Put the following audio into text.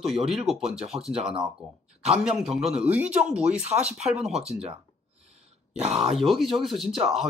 또 17번째 확진자가 나왔고, 감염 경로는 의정부의 48번 확진자. 야, 여기저기서 진짜.